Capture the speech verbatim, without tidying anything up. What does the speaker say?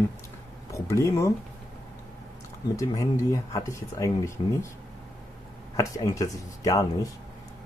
Probleme mit dem Handy hatte ich jetzt eigentlich nicht. Hatte ich eigentlich tatsächlich gar nicht.